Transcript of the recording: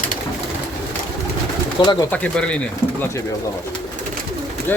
Kolego, takie berliny dla Ciebie, o zobacz. Gdzie?